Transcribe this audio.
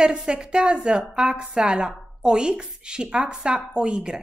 Intersectează axa la OX și axa OY.